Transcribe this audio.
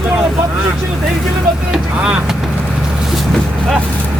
Patlayacak şimdi, tehlikeli patlayacak. Ha.